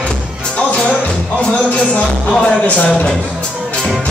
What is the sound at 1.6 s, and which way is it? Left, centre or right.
Music, left.